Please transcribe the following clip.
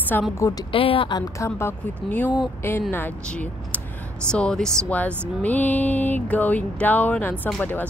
Some good air and come back with new energy. So this was me going down, and somebody was